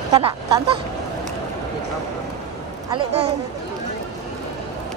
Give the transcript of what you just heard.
Kana, kanta. Ali dai.